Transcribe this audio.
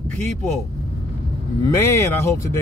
People, man, I hope today.